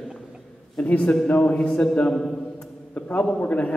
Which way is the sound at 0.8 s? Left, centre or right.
Left.